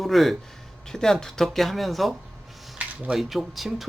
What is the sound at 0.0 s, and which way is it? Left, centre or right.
Speech, centre.